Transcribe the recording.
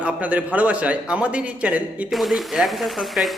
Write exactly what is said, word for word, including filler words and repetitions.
আপনাদের ভালোবাসায় আমাদের এই চ্যানেল ইতিমধ্যেই এক হাজার সাবস্ক্রাইব।